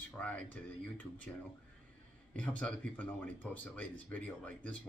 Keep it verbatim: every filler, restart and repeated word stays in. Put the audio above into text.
Subscribe to the YouTube channel. It helps other people know when they post the latest video like this one.